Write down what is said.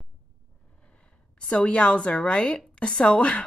So yowzer, right? So